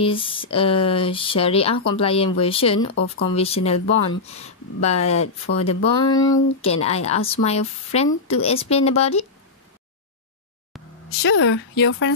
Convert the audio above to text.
Is a Shariah compliant version of conventional bond. But for the bond, can I ask my friend to explain about it? Sure, your friend.